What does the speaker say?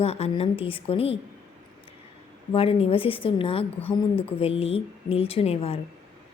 అన్నం తీసుకొని వాడు నివసిస్తున్న గుహ ముందుకు వెళ్ళి నిల్చునేవారు.